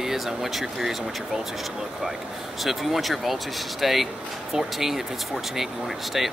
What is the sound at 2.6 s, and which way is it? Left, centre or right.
Speech, centre.